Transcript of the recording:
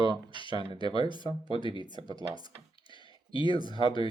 Хто ще не дивився, подивіться, будь ласка. І згадую.